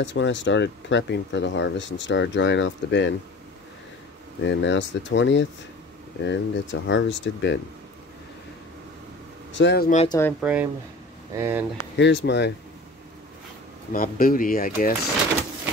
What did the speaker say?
That's when I started prepping for the harvest and started drying off the bin. And now it's the 20th, and it's a harvested bin. So that was my time frame, and here's my booty, I guess.